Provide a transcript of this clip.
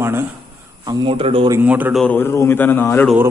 ആണ്. അങ്ങോട്ടൊരു door, ഇങ്ങോട്ടൊരു door, ഒരു റൂമിൽ തന്നെ 4 ഡോർ.